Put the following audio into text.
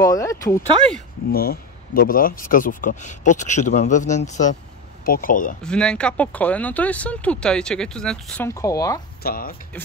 Kole? Tutaj? No, dobra, wskazówka. Pod skrzydłem, we wnęce, po kole. Wnęka po kole, no to są tutaj. Czekaj, tu znaczy są koła. Tak.